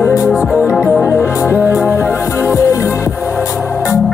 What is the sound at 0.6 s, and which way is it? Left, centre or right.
Music, left.